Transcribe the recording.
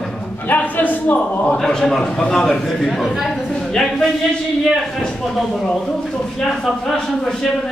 Ja chcę słowo. O, proszę bardzo, pan Alek lepiej powie. Jak będziecie jechać po Dobrodów, to ja zapraszam do siebie.